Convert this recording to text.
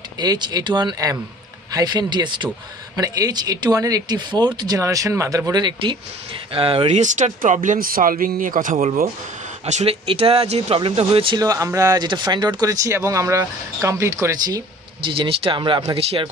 H81M-DS2, মানে H81-এর একটি fourth generation মাদারবোর্ডের একটি restart problem solving নিয়ে কথা বলবো। আসলে এটা যে প্রবলেমটা হয়েছিল, আমরা যেটা ফাইন্ড আউট করেছি এবং আমরা কমপ্লিট করেছি, যে জিনিসটা আমরা আপনাকে শেয়ার।